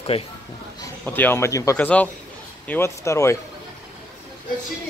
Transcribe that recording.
Вот я вам один показал. И вот второй.